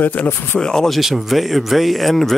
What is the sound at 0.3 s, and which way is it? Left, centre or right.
Speech, left.